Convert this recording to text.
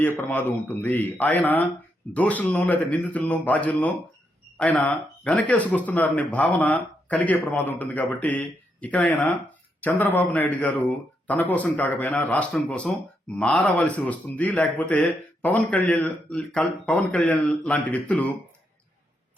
ప్రమాదం ఉంటుంది. ఆయన దోషులను లేదా నిందితులను, బాధ్యులను ఆయన వెనకేసుకొస్తున్నారనే భావన కలిగే ప్రమాదం ఉంటుంది. కాబట్టి ఇకనైనా చంద్రబాబు నాయుడు గారు తన కోసం కాకపోయినా రాష్ట్రం కోసం మారవలసి వస్తుంది. లేకపోతే పవన్ కళ్యాణ్ లాంటి వ్యక్తులు.